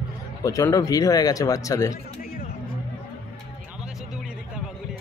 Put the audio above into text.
প্রচণ্ড ভিড় হয়ে গেছে বাচ্চাদের।